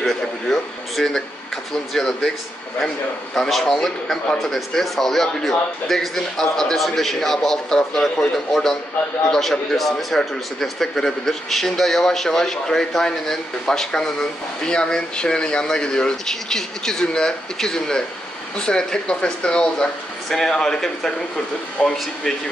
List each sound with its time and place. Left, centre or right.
0.0 s a sound: centre
2.0 s a man's voice: centre
3.3 s a man's voice: centre